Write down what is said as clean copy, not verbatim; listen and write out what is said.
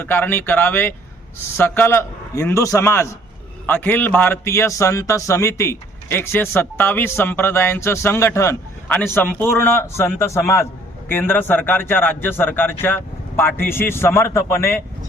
सरकारने करावे. सकल हिंदू समाज, अखिल भारतीय संत समिती, 127 संप्रदायांचं संघटन आणि संपूर्ण संत समाज केंद्र सरकारच्या, राज्य सरकारच्या पाठीशी समर्थपणे.